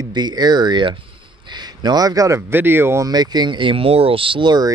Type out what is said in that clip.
The area. Now I've got a video on making a Morrell slurry.